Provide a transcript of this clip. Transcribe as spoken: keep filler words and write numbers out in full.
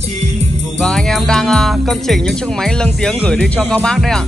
Và anh em đang uh, cân chỉnh những chiếc máy nâng tiếng gửi đi cho các bác đấy ạ.